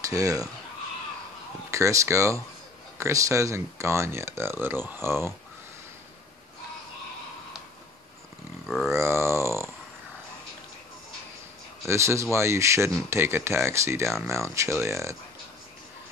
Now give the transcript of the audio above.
Too. Did Chris go? Chris hasn't gone yet, that little hoe. Bro. This is why you shouldn't take a taxi down Mount Chiliad.